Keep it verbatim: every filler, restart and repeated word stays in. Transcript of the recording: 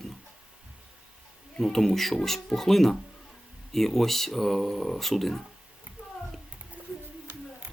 Ну, тому що ось пухлина і ось е, судини.